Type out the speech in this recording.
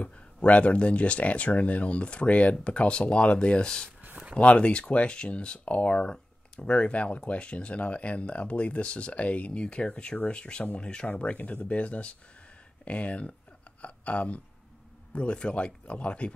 rather than just answering it on the thread, because a lot of these questions are very valid questions, and I believe this is a new caricaturist or someone who's trying to break into the business, and I really feel like a lot of people